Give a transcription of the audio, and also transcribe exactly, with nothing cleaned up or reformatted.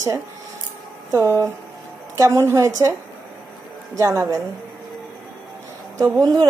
তো কেমন হয়েছে জানাবেন। তো বন্ধুরা।